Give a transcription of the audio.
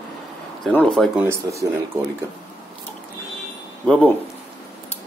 Se no lo fai con l'estrazione alcolica. Vabbè.